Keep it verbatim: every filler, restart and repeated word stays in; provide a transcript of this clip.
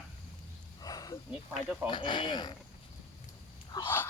นี่ควายเจ้าของเอง